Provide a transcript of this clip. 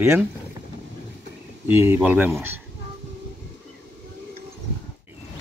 Bien. Y volvemos.